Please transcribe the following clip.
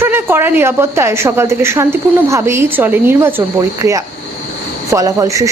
কড়া নিরাপত্তায় সকাল থেকে শান্তিপূর্ণভাবেই চলে নির্বাচন প্রক্রিয়া। ফলাফল শেষ।